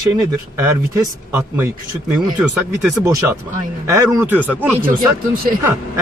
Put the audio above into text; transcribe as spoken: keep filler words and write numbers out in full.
Şey nedir? Eğer vites atmayı, küçültmeyi unutuyorsak vitesi boşa atmak. Aynen. Eğer unutuyorsak, En çok unutmuyorsak yaptığım şey. Ha,